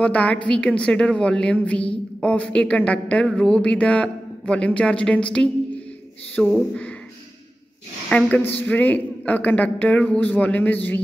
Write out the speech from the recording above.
For that we consider volume V of a conductor, rho be the volume charge density. So I am considering a conductor whose volume is V.